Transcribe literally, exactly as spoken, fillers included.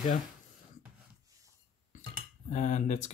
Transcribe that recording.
Here. And let's